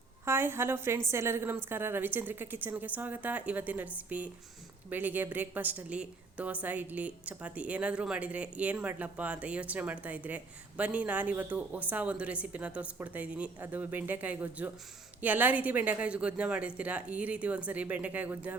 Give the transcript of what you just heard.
Hi hello friends, ಎಲ್ಲರಿಗೂ ನಮಸ್ಕಾರ. ರವಿಚಂದ್ರಿಕಾ ಕಿಚನ್ಗೆ ಸ್ವಾಗತ. ಇವತ್ತಿನ ರೆಸಿಪಿ ಬೆಳಿಗ್ಗೆ ಬ್ರೇಕ್ಫಾಸ್ಟಲ್ಲಿ ದೋಸೆ, ಇಡ್ಲಿ, ಚಪಾತಿ ಏನಾದರೂ ಮಾಡಿದರೆ ಏನು ಮಾಡಲಪ್ಪ ಅಂತ ಯೋಚನೆ ಮಾಡ್ತಾಯಿದ್ರೆ ಬನ್ನಿ, ನಾನಿವತ್ತು ಹೊಸ ಒಂದು ರೆಸಿಪಿನ ತೋರಿಸ್ಕೊಡ್ತಾ ಇದ್ದೀನಿ. ಅದು ಬೆಂಡೆಕಾಯಿ ಗೊಜ್ಜು. ಎಲ್ಲ ರೀತಿ ಬೆಂಡೆಕಾಯಿ ಗೊಜ್ಜನ್ನ ಮಾಡಿರ್ತೀರ, ಈ ರೀತಿ ಒಂದ್ಸರಿ ಬೆಂಡೆಕಾಯಿ ಗೊಜ್ಜನ್ನ.